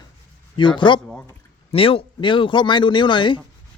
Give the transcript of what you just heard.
อยู่ครบ นิ้ว นิ้วครบไหมดูนิ้วหน่อยดิ